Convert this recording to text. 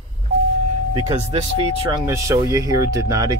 Because this feature I'm going to show you here did not